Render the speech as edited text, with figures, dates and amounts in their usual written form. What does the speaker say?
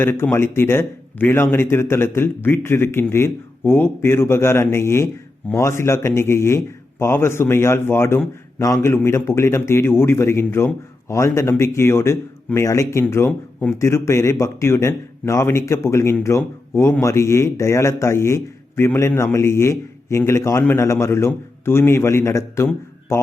அனைவருக்கும் அளித்திட வேளாங்கண்ணி திருத்தலத்தில் வீற்றிருக்கின்றீர். ஓ பேருபகார அன்னையே, மாசிலா கன்னிகையே, பாவ சுமையால் வாடும் நாங்கள் உம்மிடம் புகலிடம் தேடி ஓடி வருகின்றோம். ஆழ்ந்த நம்பிக்கையோடு உம்மை அழைக்கின்றோம். உம் திருப்பெயரை பக்தியுடன் நாவணிக்க புகழ்கின்றோம். ஓ மரியே, தயாளத்தாயே, விமலன் அமளியே, எங்களுக்கு ஆன்ம நலமருளும், தூய்மை வழி நடத்தும்.